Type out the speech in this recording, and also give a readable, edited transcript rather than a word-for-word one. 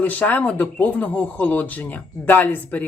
Залишаємо до повного охолодження. Далі зберігаємо.